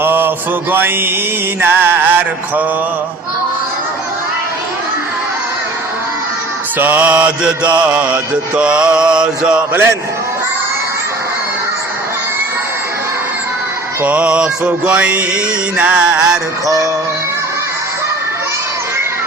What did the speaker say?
কফ গইনার খ, সদ দদ ত জ বলেন, কফ গইনার খ।